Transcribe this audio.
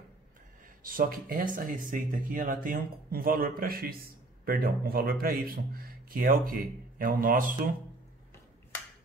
Só que essa receita aqui, ela tem um valor para x, perdão, um valor para y, que é o quê? É o nosso